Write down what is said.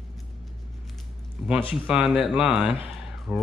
Once you find that line,